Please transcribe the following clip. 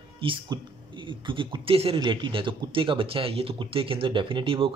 क्योंकि कुत्ते से रिलेटेड है तो कुत्ते का बच्चा है ये, तो कुत्ते के अंदर डेफिनेटली वो।